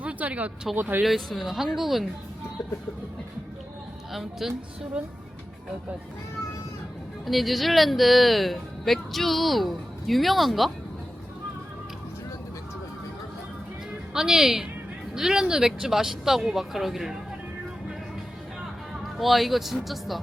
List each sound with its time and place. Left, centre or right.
0.0 s a sound: centre
0.8 s speech: right
1.0 s speech: centre
4.1 s speech: centre
7.3 s speech: centre
14.1 s speech: centre
19.2 s speech: centre